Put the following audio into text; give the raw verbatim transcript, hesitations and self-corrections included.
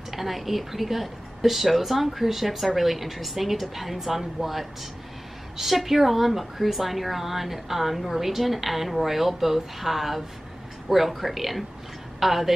And I ate pretty good. The shows on cruise ships are really interesting. It depends on what ship you're on, what cruise line you're on. Um, Norwegian and Royal both have Royal Caribbean. Uh, they